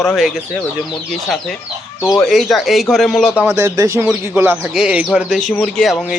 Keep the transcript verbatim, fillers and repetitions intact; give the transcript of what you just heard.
হয়ে গেছে ওই যে মুরগির সাথে। তো এই যা এই ঘরে মূলত আমাদের দেশি মুরগিগুলা থাকে, এই ঘরে দেশি মুরগি এবং এই।